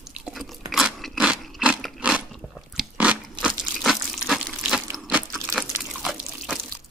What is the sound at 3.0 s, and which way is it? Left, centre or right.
Crunch, centre.